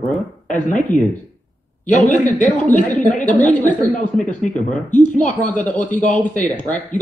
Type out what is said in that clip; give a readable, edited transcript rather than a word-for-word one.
Bro, as Nike is. Yo, listen, they don't listen. Nike, $30 to make a sneaker, bro. You smart, Bronze the OT. You always say that, right? You